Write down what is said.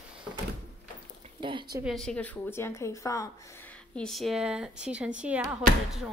对，这边是一个储物间，可以放一些吸尘器啊，或者这种。